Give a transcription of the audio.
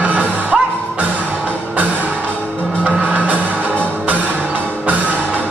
はい。